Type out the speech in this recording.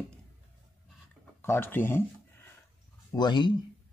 काटते हैं वही।